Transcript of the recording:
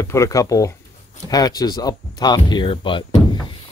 I put a couple hatches up top here, but